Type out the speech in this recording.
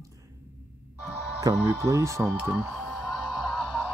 Can we play something?